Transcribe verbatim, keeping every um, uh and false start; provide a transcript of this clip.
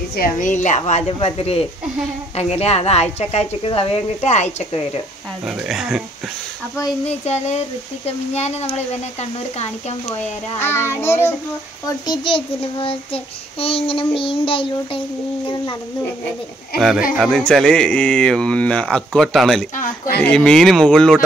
ക്ഷമയില്ല പാചകപ്പത്തിരി. അങ്ങനെയാണ് ആഴ്ചക്കാഴ്ചക്ക് സമയം കിട്ടി ആഴ്ചക്ക് വരും. അതെ. അപ്പൊ ഇന്ന് വെച്ചാല് ഋത്തിക്ക് മിഞ്ഞാന് നമ്മൾ ഇവനെ കണ്ണൂർ കാണിക്കാൻ പോയേരാ. ആടെ ഒരു ഒട്ടിച്ച് വെച്ചിട്ട് പോസ്റ്റ് ഇങ്ങനെ മീനിന്റെ അതിലോട്ട് ഇങ്ങനെ നടന്നു പോകുന്നത്. അതെ, അത് വെച്ചാല് ഈ പിന്നെ അക്വാ ടണല്, ഈ മീന് മുകളിലോട്ട്.